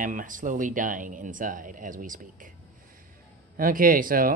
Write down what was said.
Am slowly dying inside as we speak. Okay, so